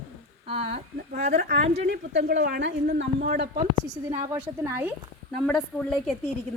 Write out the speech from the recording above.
Father Antony പുത്തൻകുളമാണ് ഇന്ന് നമ്മോടൊപ്പം ശിശുദിനാഘോഷത്തിനായി നമ്മുടെ സ്കൂളിലേക്ക് എത്തിയിരിക്കുന്നത്.